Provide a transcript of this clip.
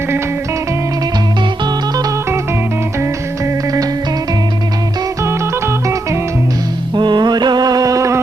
ഓരോ.